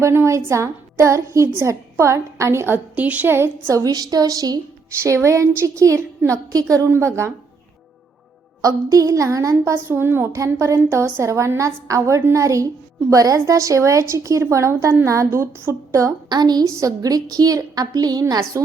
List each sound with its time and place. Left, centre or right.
0.0 s a woman's voice: right
3.7 s a woman's voice: right
5.0 s a woman's voice: right
6.8 s a woman's voice: right
8.6 s a woman's voice: right
10.3 s a woman's voice: right
16.3 s a woman's voice: right
16.6 s a woman's voice: right